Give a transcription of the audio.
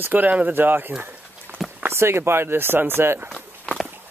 Just go down to the dock and say goodbye to this sunset.